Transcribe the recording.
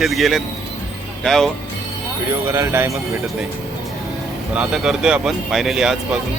गेलेत काय हो, व्हिडिओ करायला टाईमच भेटत नाही, पण आता करतोय आपण फायनली आजपासून.